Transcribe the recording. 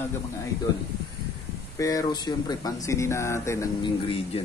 Mga idol. Pero siyempre, pansinin natin ang ingredient.